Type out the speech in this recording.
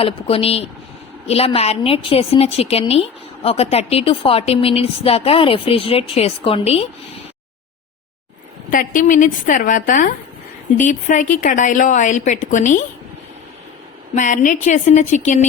కలుపుకొని ఇలా మ్యారినేట్ చేసిన చికెన్ని ఒక 30 to 40 minutes దాకా రెఫ్రిజిరేట్ చేసుకోండి. 30 మినిట్స్ తర్వాత డీప్ ఫ్రైకి కడాయిలో ఆయిల్ పెట్టుకుని మ్యారినేట్ చేసిన చికెన్ని.